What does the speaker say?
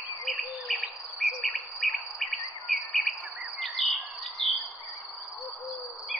(no speech)